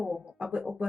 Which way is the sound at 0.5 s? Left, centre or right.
Right.